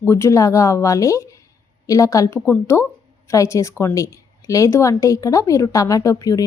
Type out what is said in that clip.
గుజ్జులాగా అవ్వాలి. ఇలా కలుపుకుంటూ ఫ్రై చేసుకోండి. లేదు అంటే ఇక్కడ మీరు టమాటో ప్యూరీ.